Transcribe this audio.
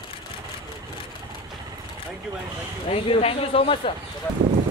Thank you भाई, thank you. Thank you so much sir.